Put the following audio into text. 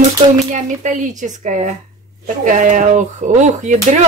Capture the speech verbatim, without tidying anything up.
Что у меня металлическая такая, ух, ух, ядрёная.